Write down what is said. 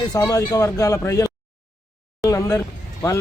సామాజిక వర్గాల ప్రజలందరినీ వాళ్ళ.